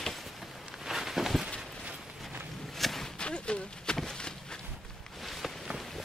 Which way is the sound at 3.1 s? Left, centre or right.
Centre.